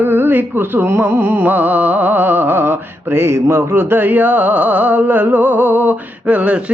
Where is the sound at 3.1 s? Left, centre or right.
Right.